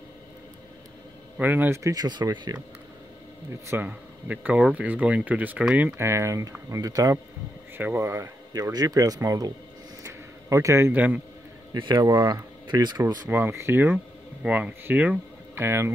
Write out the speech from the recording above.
Very nice pictures over here. It's the cord is going to the screen, and on the top you have your GPS module. Okay, then you have three screws, one here, one here, and